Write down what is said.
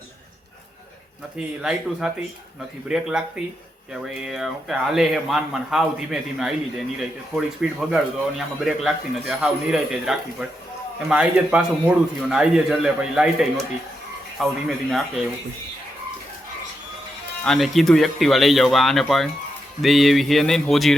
નથી લાઇટું થતી, નથી બ્રેક લાગતી કે ભાઈ હું કે હાલે હે માન માન, હાવ ધીમે ધીમે હાલી જાય નિરાંતે. થોડી સ્પીડ ભગાડું તો એની આમાં બ્રેક લાગતી નથી, હાવ નિરાંતે જ રાખવી પડે. એમાં આવી જ પાછું મોડું થયું ને આવી જ એટલે પછી લાઇટય નહોતી, હાવ ધીમે ધીમે હાકે એવું. પછી આને કીધું એક્ટિવા લઈ જાઓ, પણ આને પણ દે એવી હે નહીં, હોજી.